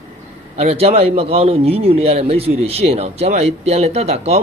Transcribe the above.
အဲ့တော့ကျန်းမာရေးမကောင်းလို့ညည်းညူနေရတဲ့မိတ်ဆွေတွေရှိရင်တော့ကျန်းမာရေးပြန်လည်သက်သာကောင်း။